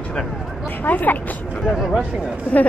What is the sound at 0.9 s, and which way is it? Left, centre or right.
Speech, left.